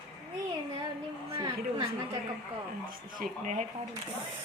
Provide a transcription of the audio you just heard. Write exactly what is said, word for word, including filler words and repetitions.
นี่เนื้อนิ่มมาก ฉีกให้ดู หนังมันจะกรอบ ฉีกเนื้อให้พ่อดูสิ